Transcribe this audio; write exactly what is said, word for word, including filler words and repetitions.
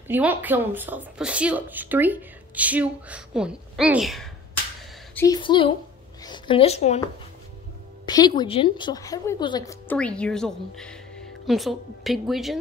But he won't kill himself. But see, look, three, two, one. See, he flew. And this one, Pigwidgeon. So Hedwig was like three years old. And so Pigwidgeon.